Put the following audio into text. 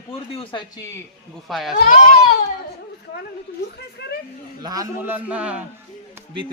भरपूर दिवसाची गुफा आहे असं मला वाटतं. लहान मुलांना भीती.